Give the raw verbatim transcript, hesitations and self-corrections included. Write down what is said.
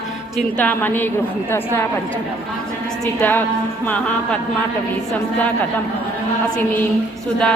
చింతామణి గృహంతస్థ పంచ స్థిత మహాపద్మాటవీ సంస్థ కదం అసిని సుధా.